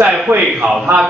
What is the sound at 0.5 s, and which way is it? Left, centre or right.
Speech, right.